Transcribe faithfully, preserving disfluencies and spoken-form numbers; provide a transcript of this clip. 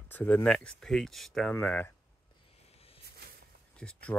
To the next peach down there. Just dry.